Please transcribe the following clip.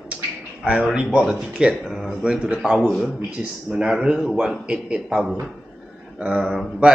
I already bought the ticket going to the tower, which is Menara 188 Tower. But